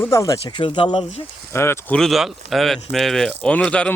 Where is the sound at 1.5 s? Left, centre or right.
Left.